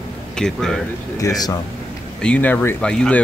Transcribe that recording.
Get there. Get some. You never, like, you live.